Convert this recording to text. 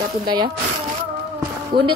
Bunda ya. Bunda.